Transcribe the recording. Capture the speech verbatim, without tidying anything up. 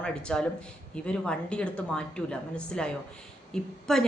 അടിച്ചാലും ഇവർ വണ്ടിയെടുത്ത് മാറ്റൂല, മനസ്സിലായോ? ഇപ്പം.